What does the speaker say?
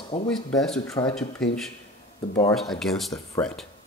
Always best to try to pinch the bars against the fret.